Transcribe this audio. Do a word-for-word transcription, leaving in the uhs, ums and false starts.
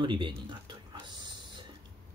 のり弁になっております。